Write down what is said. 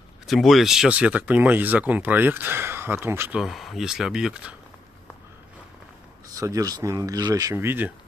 Тем более сейчас, я так понимаю, есть законопроект о том, что если объект содержится в ненадлежащем виде,